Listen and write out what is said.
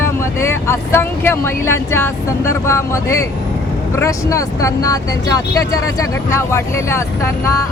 मध्ये असंख्य महिलांच्या संदर्भामध्ये प्रश्न असताना, त्यांच्या अत्याचाराच्या घटना वाढलेल्या असताना.